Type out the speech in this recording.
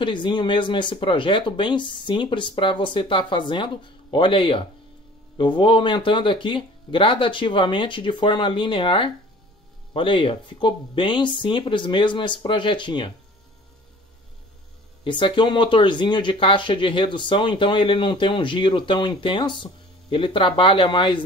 Simplesinho mesmo esse projeto, bem simples para você estar fazendo. Olha aí, ó. Eu vou aumentando aqui gradativamente de forma linear. Olha aí, ó. Ficou bem simples mesmo esse projetinho. Esse aqui é um motorzinho de caixa de redução, então ele não tem um giro tão intenso. Ele trabalha mais.